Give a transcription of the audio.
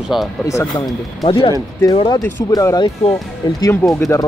Usada. Perfecto. Exactamente. Matías, de verdad te súper agradezco el tiempo que te robé.